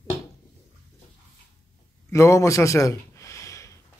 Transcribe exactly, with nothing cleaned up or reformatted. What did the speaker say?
Lo vamos a hacer.